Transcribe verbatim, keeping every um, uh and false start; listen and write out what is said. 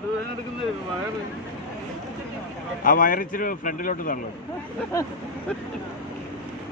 ആ വയറിച്ചിരി ഫ്രണ്ടിലോട്ട് തള്ളു.